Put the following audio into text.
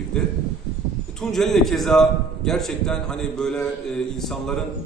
Tunceli de keza gerçekten hani böyle insanların